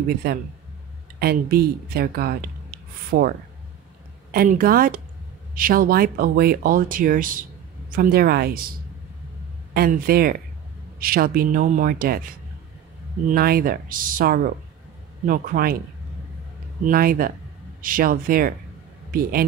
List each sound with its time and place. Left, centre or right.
0.2 s speech: right
9.8 s speech: right
13.3 s speech: right
16.8 s speech: right